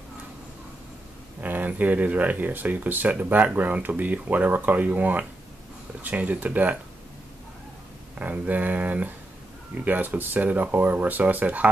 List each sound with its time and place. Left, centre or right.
1.4 s speech: right
8.2 s speech: right